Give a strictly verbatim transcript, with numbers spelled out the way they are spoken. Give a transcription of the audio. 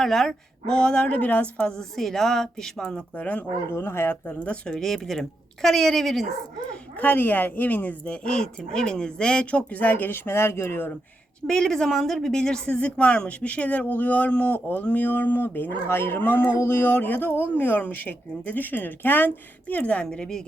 Boğalarda biraz fazlasıyla pişmanlıkların olduğunu hayatlarında söyleyebilirim. Kariyer eviniz. Kariyer evinizde, eğitim evinizde çok güzel gelişmeler görüyorum. Şimdi belli bir zamandır bir belirsizlik varmış. Bir şeyler oluyor mu, olmuyor mu, benim hayrıma mı oluyor ya da olmuyor mu şeklinde düşünürken birdenbire bir